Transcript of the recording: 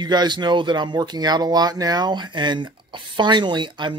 You guys know that I'm working out a lot now, and finally, I'm